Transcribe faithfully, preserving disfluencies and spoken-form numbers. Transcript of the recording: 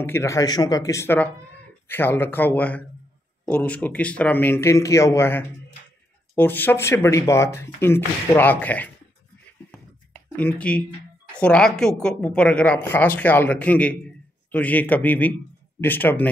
की रहाइशों का किस तरह ख्याल रखा हुआ है और उसको किस तरह मेंटेन किया हुआ है। और सबसे बड़ी बात इनकी खुराक है। इनकी खुराक के ऊपर अगर आप ख़ास ख्याल रखेंगे तो ये कभी भी डिस्टर्ब नहीं।